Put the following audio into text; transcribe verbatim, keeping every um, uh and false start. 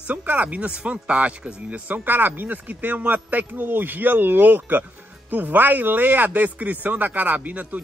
São carabinas fantásticas, lindas. São carabinas que têm uma tecnologia louca. Tu vai ler a descrição da carabina, tu